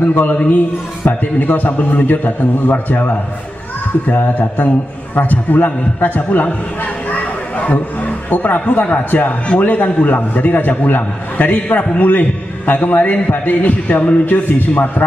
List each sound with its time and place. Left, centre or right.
0.0 s a man's voice: left